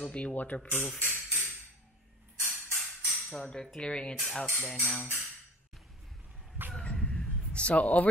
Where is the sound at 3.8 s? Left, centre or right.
Left.